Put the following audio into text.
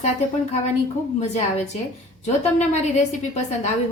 સાથે પણ ખાવાની ખૂબ મજા આવે છે. જો તમને મારી રેસીપી પસંદ આવી